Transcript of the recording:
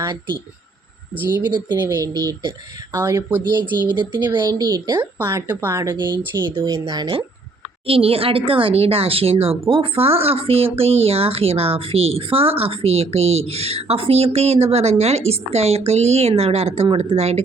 ജീവിതത്തിന് വേണ്ടിയിട്ട്, ആ ഒരു പുതിയ ജീവിതത്തിന് വേണ്ടിയിട്ട് പാട്ട് പാടുകയും ചെയ്തു എന്നാണ്. ഇനി അടുത്ത വരിയുടെ ആശയം നോക്കൂ. ഫ അഫീഖി യാ ഖിറാഫി. ഫ അഫീഖി, അഫീഖി എന്ന് പറഞ്ഞാൽ ഇസ്തൈഖിലി എന്നവിടെ അർത്ഥം കൊടുത്തതായിട്ട്.